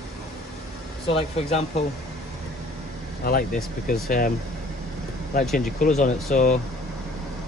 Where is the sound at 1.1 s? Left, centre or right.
Left.